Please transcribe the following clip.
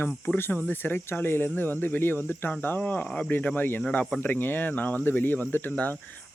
என் புருஷன் வந்து சிறைச்சாலையிலேருந்து வந்து வெளியே வந்துட்டான்டா அப்படின்ற மாதிரி, என்னடா பண்ணுறீங்க, நான் வந்து வெளியே வந்துட்டேன்டா.